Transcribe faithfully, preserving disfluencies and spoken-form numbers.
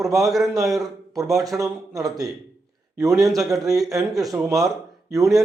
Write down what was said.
Prabhakaran Nair പ്രഭാഷണം നടത്തി. Union secretary N Krishnakumar, union.